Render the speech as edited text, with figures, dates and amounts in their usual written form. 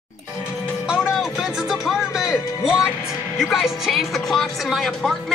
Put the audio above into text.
Oh no, Benson's apartment! What? You guys changed the clocks in my apartment?